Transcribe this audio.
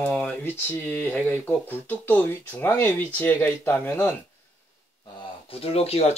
위치해가 있고 굴뚝도 중앙에 위치해가 있다면은 구들놓기가.